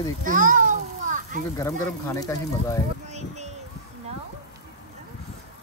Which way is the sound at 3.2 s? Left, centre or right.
Right.